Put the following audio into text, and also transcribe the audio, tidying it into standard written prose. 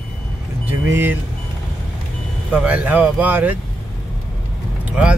الجميل. طبعا الهواء بارد. وهذا.